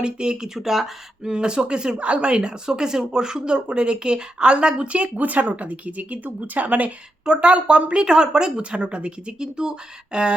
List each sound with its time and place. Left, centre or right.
0.0 s speech: right
1.3 s speech: right
7.3 s speech: right